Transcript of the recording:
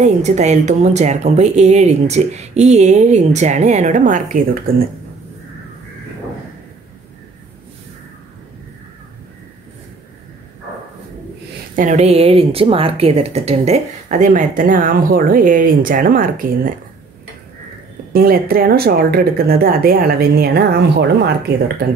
Inch തയ്യൽ തുമ്പും ചേർക്കുമ്പോൾ 7 ഇഞ്ച്. ഈ 7 ഇഞ്ചാണ് ഞാനിവിടെ മാർക്ക് ചെയ്ത് കൊടുക്കുന്നത്. ഞാനിവിടെ 7 ഇഞ്ച് മാർക്ക് ചെയ്തെടുത്തിട്ടുണ്ട്. അതേമാതിരി തന്നെ ആം ഹോളും 7 ഇഞ്ചാണ് മാർക്ക് ചെയ്യുന്നത്. നിങ്ങൾ എത്രയാണോ ഷോൾഡർ എടുക്കുന്നത് അതേ അളവ് തന്നെയാണ് arm hole mark ചെയ്ത് കൊടുക്കേണ്ടത്.